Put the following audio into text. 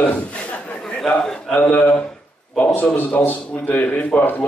Jao, en Bams höbbe ze 't als oet de raveparty,